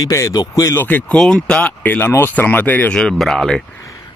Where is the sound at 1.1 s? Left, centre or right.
Centre; by 3.0 s left.